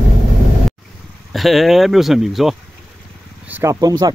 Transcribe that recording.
É, meus amigos, ó. Escapamos a